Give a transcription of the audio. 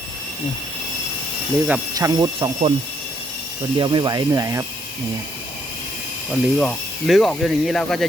นี่ รื้อกับช่างวุฒิสองคน คนเดียวไม่ไหวเหนื่อยครับนี่ ก็รื้อออกรื้อออกจนอย่างนี้แล้วก็จะ